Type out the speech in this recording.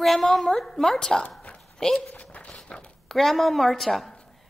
Grandma Marta. See? Grandma Marta.